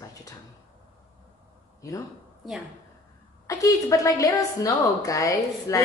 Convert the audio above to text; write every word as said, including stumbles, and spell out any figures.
Bite your tongue. You know? Yeah. I get, but like, let us know, guys. Like.